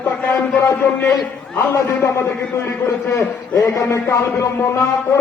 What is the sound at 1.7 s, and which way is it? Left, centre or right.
A man's voice, left.